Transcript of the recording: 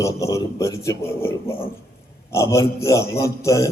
വന്നവരും ഭരിച്ചു പോയവരുമാണ്. അവർക്ക് അന്നത്തെ